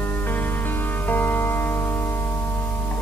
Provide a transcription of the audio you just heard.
(no speech)